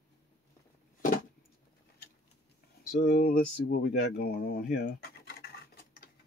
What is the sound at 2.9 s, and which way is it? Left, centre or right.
Speech, left.